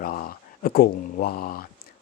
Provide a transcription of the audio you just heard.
Ra vgùng wa.